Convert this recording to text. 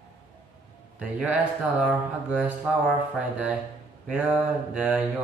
The US dollar arguably slower Friday, while the